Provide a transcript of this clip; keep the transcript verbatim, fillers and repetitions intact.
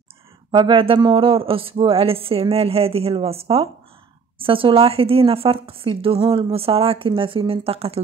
وبعد مرور أسبوع على استعمال هذه الوصفة ستلاحظين فرق في الدهون المتراكمة في منطقة.